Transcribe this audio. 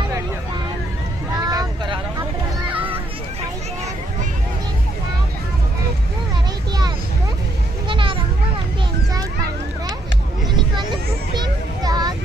Elephant, talk, அப்புறமா tiger, Indian flag இருக்கு. வெரைட்டியாக இருக்குது. இங்கே நான் ரொம்ப வந்து என்ஜாய் பண்ணுறேன். இன்னைக்கு வந்து 15th.